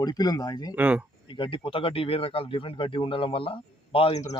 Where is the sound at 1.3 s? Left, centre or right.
Left.